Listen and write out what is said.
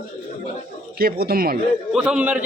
কে প্রথম মারলো? প্রথম মেরেছে।